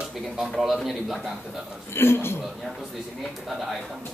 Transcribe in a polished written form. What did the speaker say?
Harus bikin controllernya di belakang, kita harus bikin controllernya. Terus di sini kita ada item.